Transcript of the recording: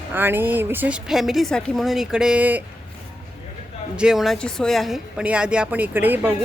आणि विशेष फॅमिलीसाठी म्हणून इकडे जेवणाची सोय आहे, पण याआधी आपण इकडेही बघू.